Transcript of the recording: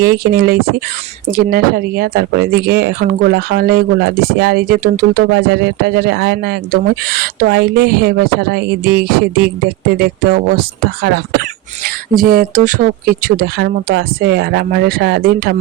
কিনে লাইছি, কিনা সারিয়া তারপরে দিকে এখন গোলা খাওয়ালে গোলা দিছি। আর এই যে তুলতুল তো বাজারে টাজারে আয় না একদমই, তো আইলে হে বেচারা এদিক সেদিক দেখতে দেখতে অবস্থা খারাপ, যেহেতু সব কিছু দেখার মতো আছে। আর আমার সারাদিন।